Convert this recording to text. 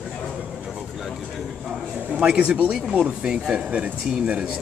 Hopefully I get there. Mike, is it believable to think that a team that is